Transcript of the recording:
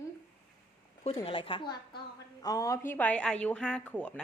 พูดถึงอะไรคะ ขวบก่อน อ๋อ พี่ไบร์ทอายุ5 ขวบนะ